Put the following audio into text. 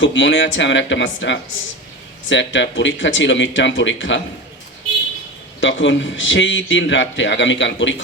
খুব মনে আছে, আমার একটা মাস্টার্সে একটা পরীক্ষা ছিল, মিড টার্ম পরীক্ষা। তখন সেই দিন রাত্রে, আগামীকাল পরীক্ষা।